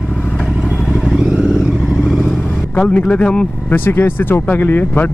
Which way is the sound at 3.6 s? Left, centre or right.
Left.